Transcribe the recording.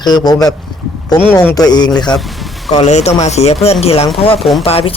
คือผมแบบผมงงตัวเองเลยครับ ก็เลยต้องมาเสียเพื่อนทีหลังเพราะว่าผมปาพิ